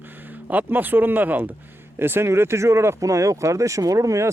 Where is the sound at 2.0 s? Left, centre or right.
Right.